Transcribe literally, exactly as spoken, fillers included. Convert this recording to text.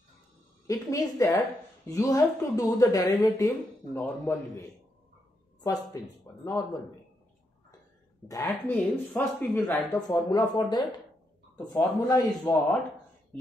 It means that you have to do the derivative normal way. First principle, normal way. That means first we will write the formula for that. The formula is what?